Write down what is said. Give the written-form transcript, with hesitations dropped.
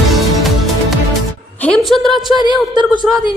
Hemchandracharya Uttar Gujarat.